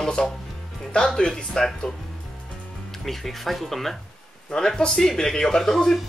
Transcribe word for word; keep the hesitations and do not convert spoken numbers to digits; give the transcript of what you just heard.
Non lo so. Intanto io ti aspetto. Mi fai tu con me? Non è possibile che io perdo così.